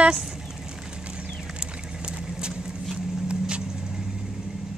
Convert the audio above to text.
Yes.